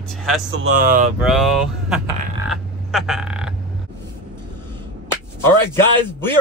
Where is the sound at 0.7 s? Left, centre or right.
Right.